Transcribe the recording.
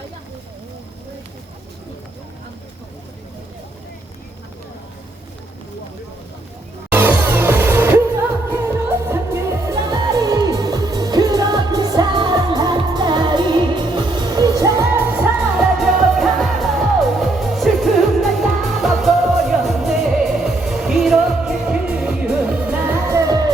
그렇게 좋던 그날이, 그렇게 사랑한 날이 이제 사라져가고 슬픔만 남아버렸네. 이렇게 그리운 나를.